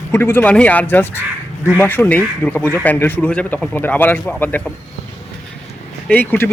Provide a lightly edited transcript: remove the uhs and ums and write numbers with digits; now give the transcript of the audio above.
খুঁটি পুজো মানেই আর জাস্ট 2 মাসও নেই দুর্গাপুজো, প্যান্ডেল শুরু হয়ে যাবে, তখন তোমাদের আবার আসবো, আবার দেখাবো। এই খুঁটি।